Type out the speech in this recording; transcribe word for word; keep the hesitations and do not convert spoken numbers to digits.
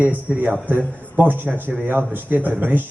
Espri yaptı. Boş çerçeveyi almış getirmiş.